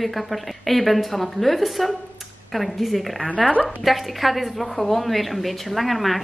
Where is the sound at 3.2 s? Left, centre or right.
Left.